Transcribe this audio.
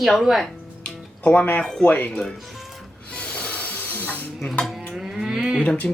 คี้ยวด้วย เพราะว่าแม่คั่วเองเลย อุ้ยน้ำจิ้ม